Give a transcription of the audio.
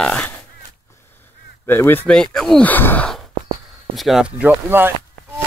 Bear with me. Ooh. I'm just gonna have to drop you, mate.